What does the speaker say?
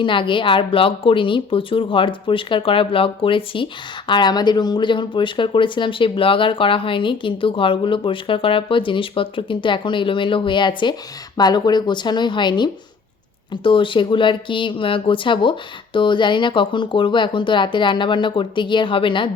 আগে আর ব্লগ করিনি, প্রচুর ঘর পরিষ্কার করার ব্লগ করেছি। আর আমাদের রুমগুলো যখন পরিষ্কার করেছিলাম সেই ব্লগ আর করা হয়নি, কিন্তু ঘরগুলো পরিষ্কার করার পর জিনিসপত্র কিন্তু এখনও এলোমেলো হয়ে আছে, ভালো করে গোছানোই হয়নি। তো সেগুলো আর কি গোছাবো, তো জানি না কখন করব। এখন তো রাতে রান্নাবান্না করতে গিয়ে আর হবে না।